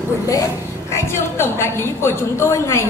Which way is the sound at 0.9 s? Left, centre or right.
Left.